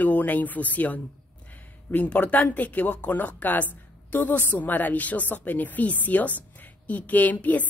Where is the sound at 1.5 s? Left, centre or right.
Left.